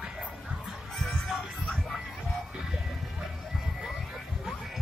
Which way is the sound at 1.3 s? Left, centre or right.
Centre.